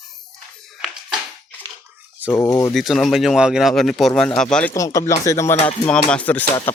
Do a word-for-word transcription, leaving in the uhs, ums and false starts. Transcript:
So dito naman yung uh, ginagawa ni Foreman. Ah, balik tong kabilang side naman natin mga master sa.